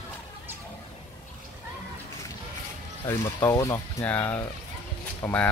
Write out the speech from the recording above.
ហើយម៉ូតូនោះផ្ញើប្រហែល។